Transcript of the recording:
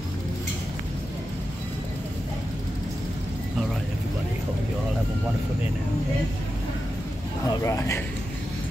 All right, everybody. Hope you all have a wonderful day now, okay? All right.